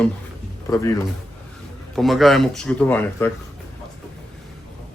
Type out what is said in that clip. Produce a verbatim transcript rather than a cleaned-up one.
Prawilny. Pomagałem mu w przygotowaniach, tak?